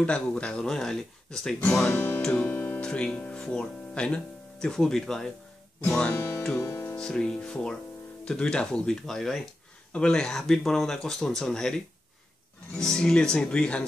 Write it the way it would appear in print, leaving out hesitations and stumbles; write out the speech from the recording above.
एउटाको कुरा गरौँ है अहिले, जस्तै 1 2 3 4 हैन, त्यो फुल बिट भयो। 1 2 3 4 त्यो दुईटा फुल बिट भयो है। अब यसलाई हाफ बिट बनाउँदा कस्तो हुन्छ भन्दाखेरि सीले चाहिँ 2 खान्छ।